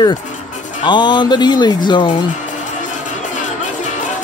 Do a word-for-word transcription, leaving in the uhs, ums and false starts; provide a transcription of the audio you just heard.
On the D-League Zone.